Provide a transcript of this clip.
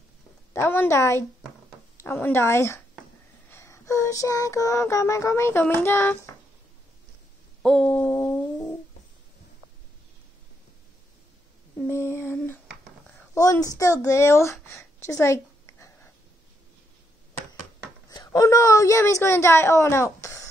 That one died. That one died. Oh man. One's still there. Just like, oh no, Yami's gonna die. Oh no.